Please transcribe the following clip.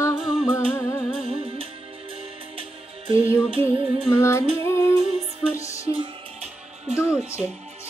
Mamă, te iubim la nesfârșit, dulce.